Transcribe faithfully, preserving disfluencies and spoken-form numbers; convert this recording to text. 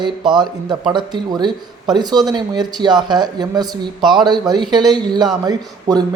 பார். இந்த படத்தில் ஒரு பரிசோதனை முயற்சியாக M. S. We. பாடல் வரிகளே இல்லாமல் ஒரு.